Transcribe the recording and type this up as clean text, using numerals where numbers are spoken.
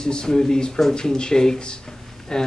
Smoothies, protein shakes,